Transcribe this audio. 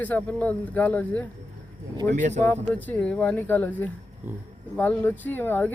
Apollo college వచ్చి, పాపది వచ్చి వాణి కాలేజీ. వాళ్ళు వచ్చి.